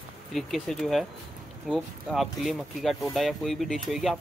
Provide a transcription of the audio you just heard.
तरीके से जो है वो आपके लिए मक्की का टोडा या कोई भी डिश होगी। आप।